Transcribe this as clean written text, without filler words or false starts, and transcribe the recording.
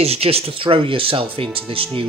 Is just to throw yourself into this new